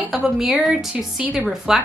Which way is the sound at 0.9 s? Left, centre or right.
Right.